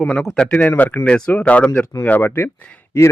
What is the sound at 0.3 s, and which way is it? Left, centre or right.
Speech, left.